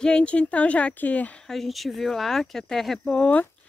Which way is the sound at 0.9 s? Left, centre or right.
Left.